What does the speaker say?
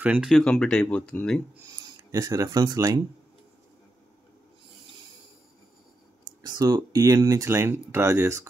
Front view complete అయిపోతుంది. Just reference line. So ఈ end నుంచి లైన్ draw చేసుకో.